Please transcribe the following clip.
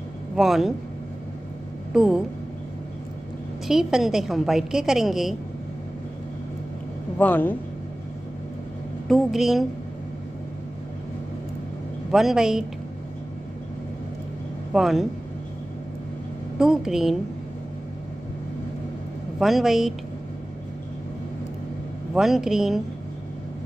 1 2 3 फंदे हम वाइट के करेंगे। 1 2 green, 1 white, 1 2 green, 1 white, 1 green।